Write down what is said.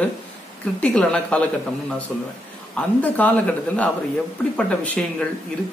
கிரிட்டிக்கலான காலகட்டம்னு நான் சொல்லுவேன். அந்த காலகட்டத்தில் அவர் எப்படிப்பட்ட விஷயங்கள்.